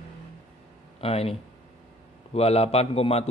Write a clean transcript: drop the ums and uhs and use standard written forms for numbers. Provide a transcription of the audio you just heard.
Nah, ini 28,7.